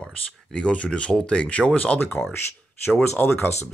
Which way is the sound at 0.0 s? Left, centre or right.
Centre.